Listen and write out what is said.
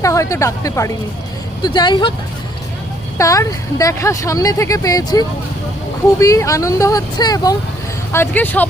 হয়তো ডাকতে পারিনি। তো যাই হোক, তার দেখা সামনে থেকে পেয়েছি, খুবই আনন্দ হচ্ছে। এবং আজকে সব।